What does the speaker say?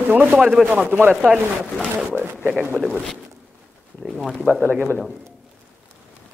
उन्होंने तुम्हारे से बैठो ना, तुम्हारा अच्छा आलिम है, फलाना है, वो है, क्या क्या बोले बोले, लेकिन वहाँ की बात अलग है बोले।